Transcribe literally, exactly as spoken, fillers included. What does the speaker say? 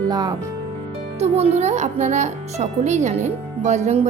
লাভ। তো বন্ধুরা, আপনারা সকলেই জানেন বজরং।